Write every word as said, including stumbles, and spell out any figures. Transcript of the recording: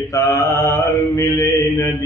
तार मिले न।